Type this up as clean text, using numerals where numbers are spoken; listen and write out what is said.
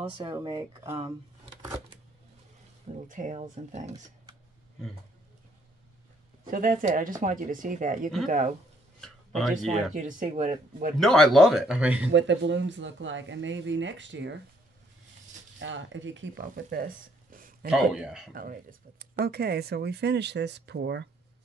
Also make little tails and things. So that's it. I just want you to see that. You can go. I just want you to see what No, I love it. I mean, what the blooms look like, and maybe next year, if you keep up with this. Oh yeah. Oh, let me just put. Okay, so we finished this pour.